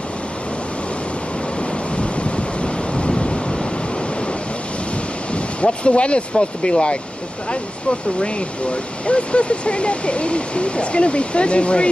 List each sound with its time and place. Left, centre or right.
2.0 s waves: left
5.3 s speech: left
8.2 s speech: left